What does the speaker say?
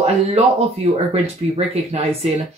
A lot of you are going to be recognizing